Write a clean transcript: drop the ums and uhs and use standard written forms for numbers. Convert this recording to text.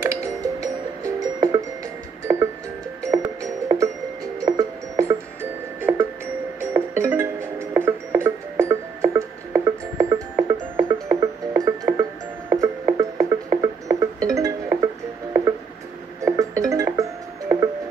(no speech)